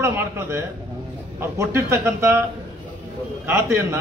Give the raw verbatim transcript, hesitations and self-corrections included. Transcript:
ಮಾಡ್ಕೊಳ್ಳದೆ ಅವ್ರು ಕೊಟ್ಟಿರ್ತಕ್ಕಂಥ ಖಾತೆಯನ್ನ.